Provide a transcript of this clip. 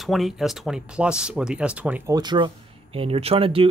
S20, S20 Plus, or the S20 Ultra, and you're trying to do